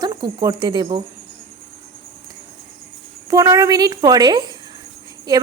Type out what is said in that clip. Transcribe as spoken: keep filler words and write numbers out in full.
Cook করতে দেব। পনেরো minute পরে।